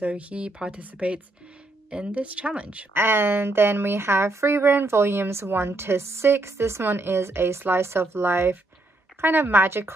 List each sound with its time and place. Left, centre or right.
0.0 s speech: right
2.9 s a woman's voice: right